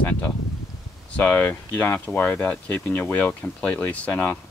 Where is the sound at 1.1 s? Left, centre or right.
Left.